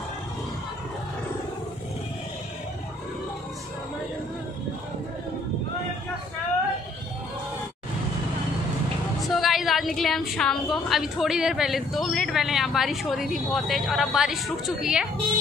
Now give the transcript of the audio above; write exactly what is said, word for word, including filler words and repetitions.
So guys आज निकले हम शाम को। अभी थोड़ी देर पहले, दो मिनट पहले यहाँ बारिश हो रही थी बहुत तेज, और अब बारिश रुक चुकी है।